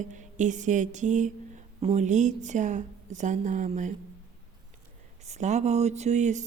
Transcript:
І святі, моліться за нами. Слава Отцю і